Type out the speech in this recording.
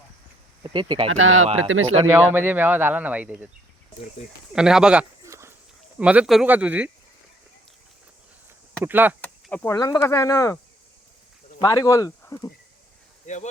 तेच ते काय ते आता मेवा. कोकण प्रथमेशला देऊया. मेवा म्हणजे मेवा झाला ना भाई त्याच्यात. आणि हा बघा, मदत करू का तुझी? कुठला पडला ना बघ, कसा आहे ना, बारीक होल.